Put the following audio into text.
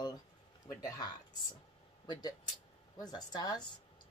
With the hearts. With the, what's that, stars?